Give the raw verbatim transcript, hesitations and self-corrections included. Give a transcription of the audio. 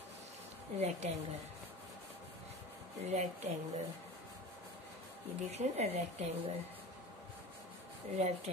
Rectangle, rectangle, ये देख रहे हैं ना, रेक्टेंगल, रेक्टेंगल।